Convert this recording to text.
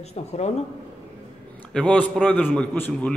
Στον χρόνο. Εγώ ως πρόεδρος Δημοτικού Συμβουλίου.